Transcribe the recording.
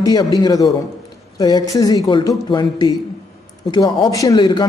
அப்படிங்கிறது வரும். So x is equal to 20. ஓகேவா? ஆப்ஷனில் இருக்கான்னு.